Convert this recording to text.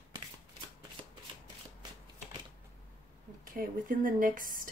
Okay, within the next